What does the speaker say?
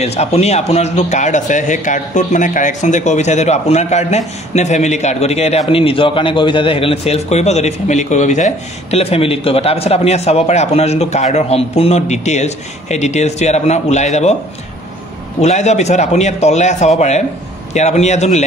আপুনি আপোনাৰ যোনটো কাৰ্ড আছে, সেই কাৰ্ডটোত মানে কাৰেকশ্যন যে কৰিব বিচাৰিছে, সেইটো আপোনাৰ কাৰ্ড নে ফেমিলি কাৰ্ড? গতিকে এতিয়া আপুনি নিজৰ কাৰণে কৰিব বিচাৰিছে, সেইকাৰণে চেল্ফ কৰিব। যদি ফেমিলি কৰিব বিচাৰে, তেতিয়াহ'লে ফেমিলিত কৰিব। তাৰপিছত আপুনি ইয়াত চাব পাৰে, আপোনাৰ যোনটো কাৰ্ডৰ সম্পূৰ্ণ ডিটেইলছ, সেই ডিটেইলছটো ইয়াত আপোনাৰ ওলাই যাব। ওলাই যোৱাৰ পিছত আপুনি ইয়াত তললৈ চাব পাৰে, ইয়াত আপুনি ইয়াত যোনটো।